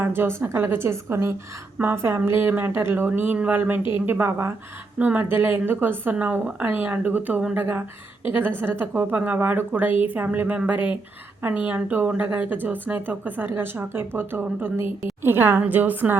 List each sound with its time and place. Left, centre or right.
0.0 s a woman's voice: right
4.9 s a woman's voice: right